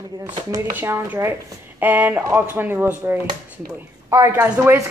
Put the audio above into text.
Gonna be the smoothie challenge, right? And I'll explain the rules very simply. All right, guys, the way it's